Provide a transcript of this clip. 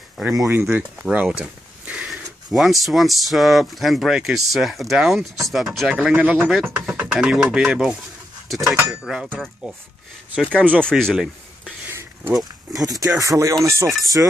Removing the router. Once handbrake is down, start juggling a little bit, and you will be able to take the router off. So it comes off easily. We'll put it carefully on a soft surface.